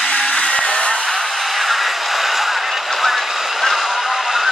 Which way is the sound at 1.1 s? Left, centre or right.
Centre.